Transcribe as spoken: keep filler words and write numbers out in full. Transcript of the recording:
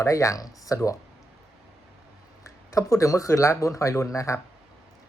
ได้อย่างสะดวก ถ้าพูดถึงเมื่อคืนราสมุสฮอยลุนนะครับ